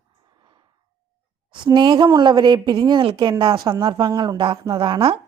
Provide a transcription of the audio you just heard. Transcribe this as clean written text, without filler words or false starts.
സ്നേഹമുള്ളവരെ പിരിഞ്ഞു നിൽക്കേണ്ട സന്ദർഭങ്ങൾ ഉണ്ടാകുന്നതാണ്.